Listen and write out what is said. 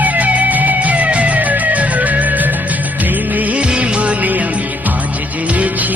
প্রেমের মানে আমি আজ জেনেছি।